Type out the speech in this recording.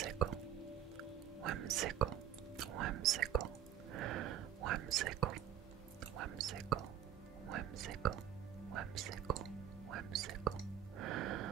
Whimsical, whimsical, whimsical, whimsical, whimsical, whimsical, whimsical.